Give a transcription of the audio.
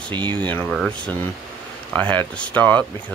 universe, and I had to stop because